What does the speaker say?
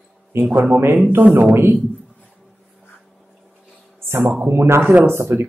In quel momento noi siamo accomunati dallo stato di